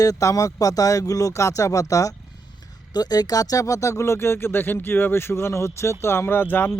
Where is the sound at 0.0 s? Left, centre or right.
Left.